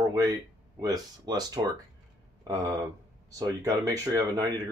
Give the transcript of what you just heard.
Weight with less torque. So you got to make sure you have a 90-degree.